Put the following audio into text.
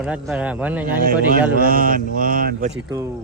રાજભાઈ, હા, વન આની કોરી ચાલુ રાખો. વન વન પછી ટુ.